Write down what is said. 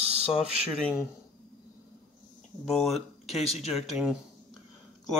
Soft shooting bullet case ejecting.